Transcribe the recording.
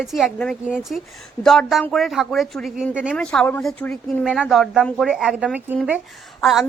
একদমই কিনেছি। দরদাম করে ঠাকুরের চুড়ি কিনতে নেমে শ্রাবণ মাসের চুড়ি কিনবে না, দরদাম করে একদমই কিনবে। আর আমি।